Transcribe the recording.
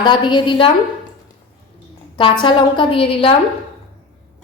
আদা দিয়ে দিলাম, কাঁচা লঙ্কা দিয়ে দিলাম।